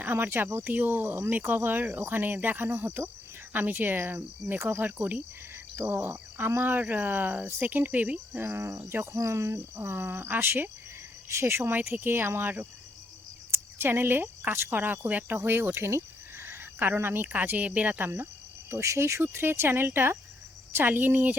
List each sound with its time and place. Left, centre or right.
0.0 s speech: right
8.4 s cricket: right
9.1 s speech: right
18.7 s speech: right